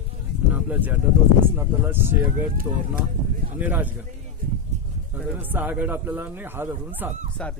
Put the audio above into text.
आणि आपल्या झेंडा ध्वजपासून आपल्याला सिंहगड, तोरणा आणि राजगड, साधारण 6 गड आपल्याला आणि हा धरून 7. 7.